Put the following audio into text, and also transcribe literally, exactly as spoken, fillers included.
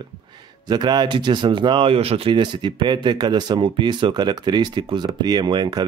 Za Krajačića sam znao još od trideset pete kada sam upisao karakteristiku za prijem u N K.